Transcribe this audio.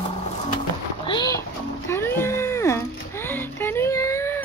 가루야, 가루야.